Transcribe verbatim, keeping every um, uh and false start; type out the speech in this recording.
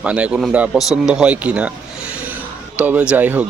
মানে কোনোটা পছন্দ হয় কি না। তবে যাই হোক।